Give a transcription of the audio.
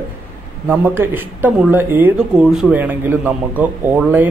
നമുക്ക് ഇഷ്ടമുള്ള ഏത് കോഴ്സ് വേണമെങ്കിലും നമുക്ക് ഓൺലൈൻ.